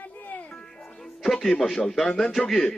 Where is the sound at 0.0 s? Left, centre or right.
Left.